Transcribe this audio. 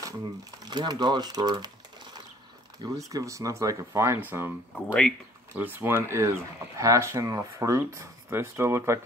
Damn dollar store. You at least give us enough that I can find some. Grape. This one is a passion fruit. They still look like